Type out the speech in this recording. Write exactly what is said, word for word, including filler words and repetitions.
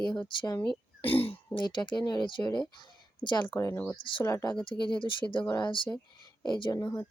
হচ্ছে আমি এটাকে নেড়ে চেড়ে জাল করে নেবো। তো ছোলাটা আগে থেকে যেহেতু সিদ্ধ করা আছে, এই জন্য হচ্ছে।